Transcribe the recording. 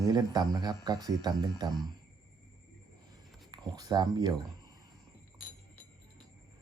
นี้เล่นต่ำนะครับ กักสี่ต่ำเล่นต่ำ6-3เอี่ยว